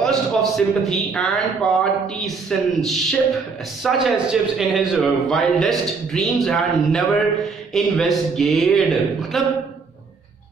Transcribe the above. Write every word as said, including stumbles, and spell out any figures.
Burst of sympathy and partisanship such as Chips in his wildest dreams had never envisaged. मतलब।